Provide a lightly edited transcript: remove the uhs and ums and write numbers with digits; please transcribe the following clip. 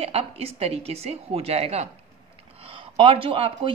अब इस तरीके से हो जाएगा। और जो आपको